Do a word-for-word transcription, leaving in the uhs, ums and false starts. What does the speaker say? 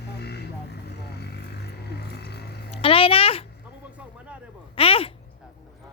อะไรนะ เอามาเบิ่งส่องมาหน้าได้บ่ อ่ะ